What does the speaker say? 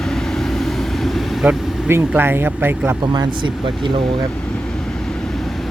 รถวิ่งไกลครับไปกลับประมาณ 10 กว่ากิโลครับ